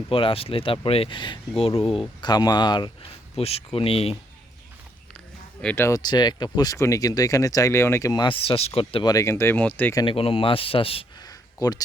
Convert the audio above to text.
পর আসলে তারপরে গরু, খামার, পুষ্করিণী। এটা হচ্ছে একটা পুষ্করিণী, কিন্তু এখানে চাইলে অনেকে মাছ চাষ করতে পারে, কিন্তু এই মুহূর্তে এখানে কোনো মাছ চাষ করছে।